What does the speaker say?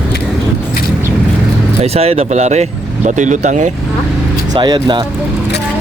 Ay, sayad na pala re. Bato'y lutang eh. Sayad na.